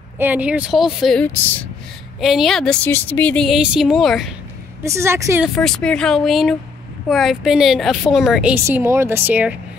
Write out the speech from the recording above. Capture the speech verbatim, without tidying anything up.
And here's Whole Foods. And yeah, this used to be the A C Moore. This is actually the first Spirit Halloween where I've been in a former A C Moore this year.